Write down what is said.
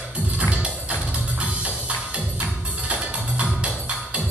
(no speech)